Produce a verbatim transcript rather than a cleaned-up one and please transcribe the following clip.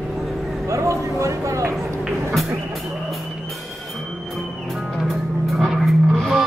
По-русски говори, пожалуйста.